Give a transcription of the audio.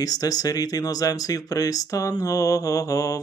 Сте сиріт іноземців пристановище.